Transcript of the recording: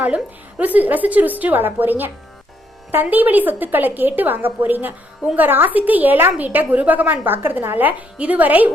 ரசிச்சு ருசிச்சு வாழ போறீங்க. தந்தை வழி சொத்துக்களை கேட்டு வாங்க போறீங்க. உங்க ராசிக்கு 7ஆம் வீட்டை குரு பகவான் பார்க்கறதுனால இதுவரை